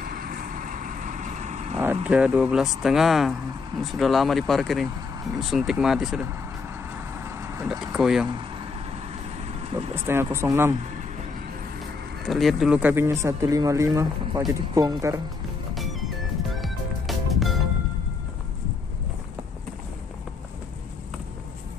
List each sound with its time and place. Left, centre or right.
0.0 s vehicle: right
2.0 s speech: centre
4.8 s speech: centre
5.4 s speech: centre
7.2 s vehicle: centre
9.9 s speech: centre
12.3 s speech: centre
15.7 s music: centre